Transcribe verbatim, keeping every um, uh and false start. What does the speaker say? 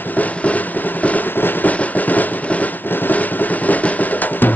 (no speech)